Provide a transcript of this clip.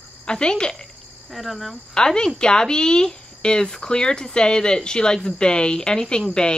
I don't know. I think Gabby is clear to say that she likes bay, anything bay.